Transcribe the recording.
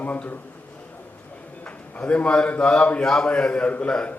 హనుమంతుడు. అదే మాదిరి దాదాపు 55 అడుగుల.